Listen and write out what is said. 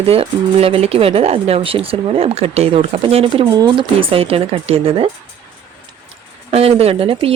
ലെവലിലേക്ക് വേണ്ടത് അതിനാവശ്യാനുസരണം പോലെ നമുക്ക് കട്ട് ചെയ്ത് കൊടുക്കാം. അപ്പോൾ ഞാനിപ്പോൾ ഒരു 3 പീസായിട്ടാണ് കട്ട് ചെയ്യുന്നത്. അങ്ങനെ ഇത് കണ്ടല്ലോ. അപ്പോൾ ഈ